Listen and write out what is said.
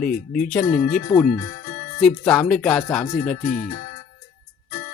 ลีกดิวิชั่น 1 ญี่ปุ่น 13:30 นาที